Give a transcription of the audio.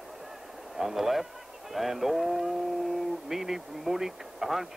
On the left, and old Meanie from Munich, Hans.